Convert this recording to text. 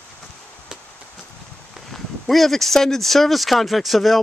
We have extended service contracts available.